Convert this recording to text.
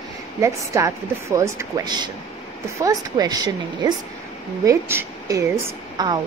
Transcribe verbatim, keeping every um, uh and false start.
Let's start with the first question. The first question is, which is our